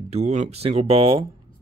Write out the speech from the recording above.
Dual, nope, single ball.